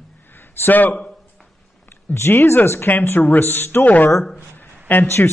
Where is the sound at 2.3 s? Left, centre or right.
Left.